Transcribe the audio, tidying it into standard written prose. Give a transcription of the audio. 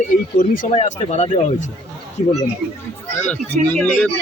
এই কর্মী সভায় আসতে বাধা দেওয়া হয়েছে, কি বলবেন আপনি? না, তৃণমূলের।